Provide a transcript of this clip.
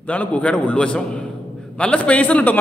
ഇതാണ് ഗുഹയുടെ ഉൾവശം. നല്ല സ്പേസ് ഉണ്ട് കേട്ടോ.